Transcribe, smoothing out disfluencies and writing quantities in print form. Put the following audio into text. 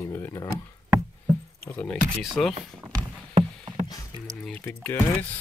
Name of it now. That's a nice piece though. And then these big guys.